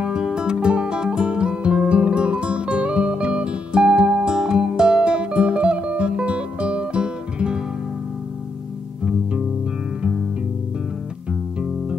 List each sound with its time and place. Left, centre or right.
0.0 s music: centre